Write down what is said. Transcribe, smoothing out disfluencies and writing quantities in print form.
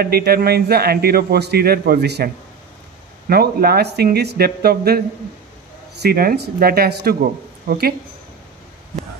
Determines the anteroposterior position. Now last thing is depth of the syringe that has to go. Okay.